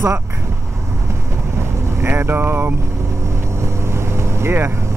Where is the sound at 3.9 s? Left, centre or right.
Right.